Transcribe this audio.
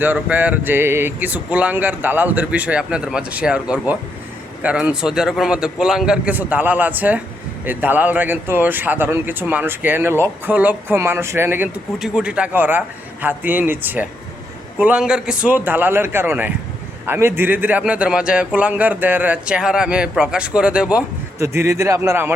আরবের যে কিছু কুলাঙ্গার দালালদের বিষয়ে আপনাদের মাঝে শেয়ার করব। কারণ সৌদি আরবের মধ্যে কুলাঙ্গার কিছু দালাল আছে। এই দালালরা কিন্তু সাধারণ কিছু মানুষকে এনে, লক্ষ লক্ষ মানুষ এনে কিন্তু কোটি কোটি টাকা ওরা হাতিয়ে নিচ্ছে কুলাঙ্গার কিছু দালালের কারণে। আমি ধীরে ধীরে আপনাদের মাঝে কুলাঙ্গারদের চেহারা আমি প্রকাশ করে দেব। তো ধীরে ধীরে আপনারা আমার